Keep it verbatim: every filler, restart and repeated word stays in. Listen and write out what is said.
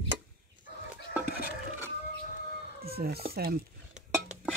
This is samp.